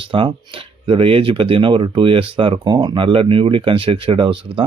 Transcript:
தான். இதோட ஏஜ் பார்த்திங்கன்னா ஒரு 2 இயர்ஸ் தான் இருக்கும். நல்ல newly constructed house தான்.